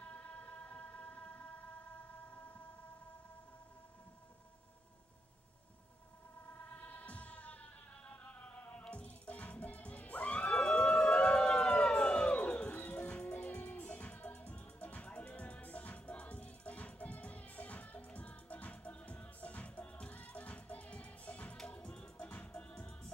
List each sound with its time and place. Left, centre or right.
0.0 s music: left
6.7 s music: left